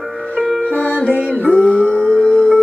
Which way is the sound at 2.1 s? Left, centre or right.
Centre.